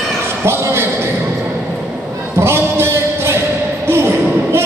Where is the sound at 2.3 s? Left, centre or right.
Right.